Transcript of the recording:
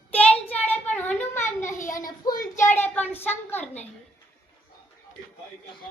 તેલ ચડે પણ હનુમાન નહીં અને ફૂલ ચડે પણ શંકર નહીં.